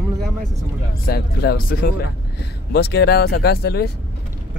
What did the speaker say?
¿Cómo se llama ese? Clausura. ¿Vos qué grado sacaste, Luis?